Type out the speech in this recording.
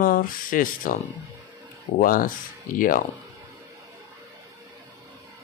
System was young.